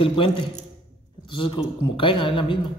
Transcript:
El puente. Entonces, como caiga, es la misma.